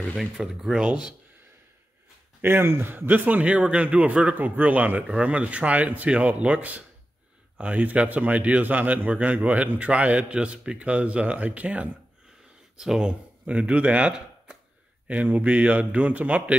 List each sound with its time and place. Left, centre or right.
0.2 s speech: centre
2.4 s speech: right
2.9 s a man's voice: right
12.7 s speech: centre
13.5 s speech: right
15.0 s a man's voice: right